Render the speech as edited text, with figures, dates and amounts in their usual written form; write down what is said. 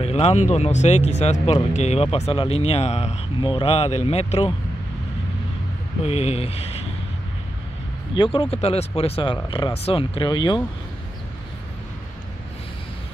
Arreglando, no sé, quizás porque va a pasar la línea morada del metro. Yo creo que tal vez por esa razón, creo yo.